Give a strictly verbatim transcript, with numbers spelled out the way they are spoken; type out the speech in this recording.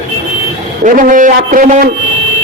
এবং এই আক্রমণ।